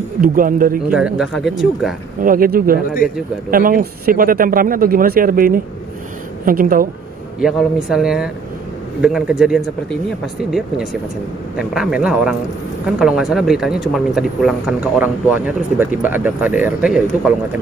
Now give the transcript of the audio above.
Dugaan dari Kim? Nggak kaget juga. Nggak kaget juga. Nggak kaget juga dong. Emang sifatnya temperamen atau gimana sih RB ini? Yang Kim tahu? Ya kalau misalnya dengan kejadian seperti ini ya pasti dia punya sifat temperamen lah orang. Kan kalau nggak salah beritanya cuma minta dipulangkan ke orang tuanya, terus tiba-tiba ada KDRT, ya itu kalau nggak.